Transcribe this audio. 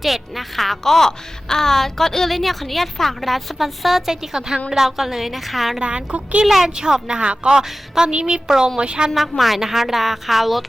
7 นะคะ ก็ ก่อนอื่นเลยเนี่ยขออนุญาตฝากร้านสปอนเซอร์ใจดีของทางเรากันเลยนะคะ ร้าน Cookie Land Shop นะคะ ก็ตอนนี้มีโปรโมชั่นมากมายนะคะ ราคาลด